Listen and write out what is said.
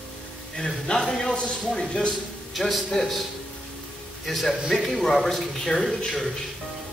And if nothing else this morning, just this, is that Mickey Roberts can carry the church.